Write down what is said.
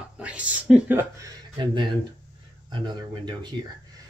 Nice. And then another window here.